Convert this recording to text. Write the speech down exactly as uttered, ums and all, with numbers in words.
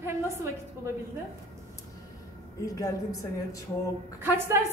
Hem nasıl vakit bulabildin? İlk geldiğim sene çok Kaç ders?